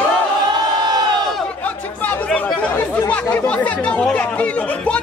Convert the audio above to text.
Eu te falo, isso aqui você não define.